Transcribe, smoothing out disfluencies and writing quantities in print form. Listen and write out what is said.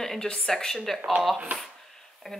And just sectioned it off. I'm gonna